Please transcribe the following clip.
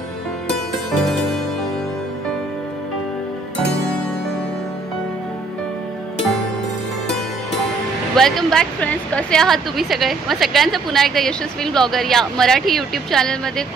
Welcome back friends, कसे आहात तुम्ही सगळे? मग सगळ्यांचं पुन्हा एकदा यशस्विन ब्लॉगर या मराठी यूट्यूब चॅनलमध्ये.